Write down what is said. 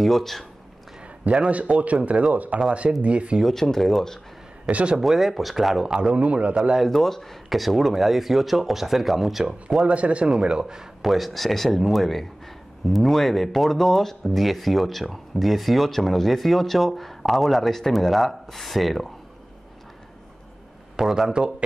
18. Ya no es 8 entre 2, ahora va a ser 18 entre 2. ¿Eso se puede? Pues claro, habrá un número en la tabla del 2 que seguro me da 18 o se acerca mucho. ¿Cuál va a ser ese número? Pues es el 9. 9 por 2, 18. 18 menos 18, hago la resta y me dará 0. Por lo tanto,